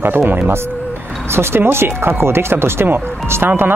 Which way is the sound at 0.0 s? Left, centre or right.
Right.